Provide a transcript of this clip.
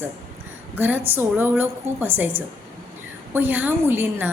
घरात सोवळं खूप असायचं. मग ह्या मुलींना.